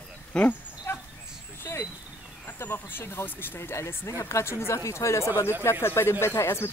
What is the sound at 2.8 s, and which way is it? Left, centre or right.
Speech, left.